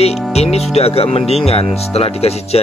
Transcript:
Ini sudah agak mendingan setelah dikasih.